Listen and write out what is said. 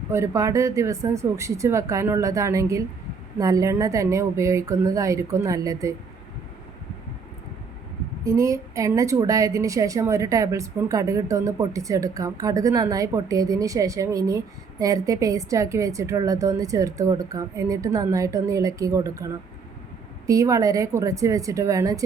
ഒരുപാട് ദിവസം സൂക്ഷിച്ച് വെക്കാനുള്ളതാണെങ്കിൽ നല്ലെണ്ണ തന്നെ ഉപയോഗിക്കുന്നതായിരിക്കും നല്ലത്. ഇനി എണ്ണ ചൂടായതിന് ശേഷം 1 ടേബിൾ സ്പൂൺ കടുകിട്ടൊന്ന് പൊട്ടിച്ചെടുക്കാം. കടുക് നന്നായി പൊട്ടിയതിന് ശേഷം ഇനി നേരത്തെ പേസ്റ്റാക്കി വെച്ചിട്ടുള്ളതൊന്ന് ചേർത്ത് കൊടുക്കാം. എന്നിട്ട് നന്നായിട്ടൊന്ന് ഇളക്കി കൊടുക്കണം. തീ വളരെ കുറച്ച് വെച്ചിട്ട് വേണം.